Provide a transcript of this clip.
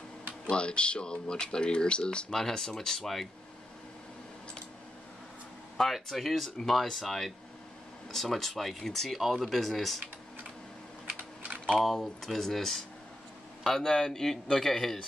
Well, show how much better yours is. Mine has so much swag. Alright, so here's my side. So much swag. You can see all the business. All the business. And then you look at his.